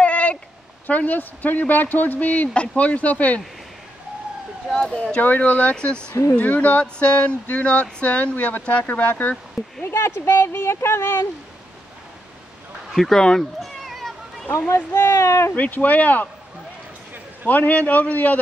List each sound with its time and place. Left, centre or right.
0.0 s a sound: centre
0.8 s speech: left
4.6 s speech: centre
5.2 s speech: left
9.8 s speech: left
12.9 s speech: centre
13.6 s a sound: centre
15.0 s speech: left
15.5 s speech: left
17.5 s speech: left